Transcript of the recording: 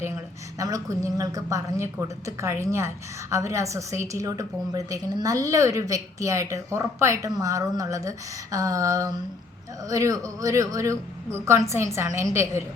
കാര്യങ്ങൾ നമ്മൾ കുഞ്ഞുങ്ങൾക്ക് പറഞ്ഞു കൊടുത്ത് കഴിഞ്ഞാൽ അവർ ആ സൊസൈറ്റിയിലോട്ട് പോകുമ്പോഴത്തേക്കിനും നല്ല ഒരു വ്യക്തിയായിട്ട് ഉറപ്പായിട്ടും മാറും എന്നുള്ളത് ഒരു ഒരു ഒരു കോൺസയൻസാണ് എന്റെ ഒരു.